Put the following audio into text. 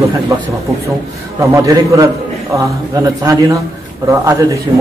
गोर्खाली लक्ष्यमा पुग्छौँ। र म धेरै कुरा गर्न चाहदिनँ र आजदेखि।